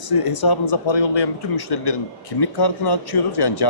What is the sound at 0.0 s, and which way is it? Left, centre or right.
Speech, left.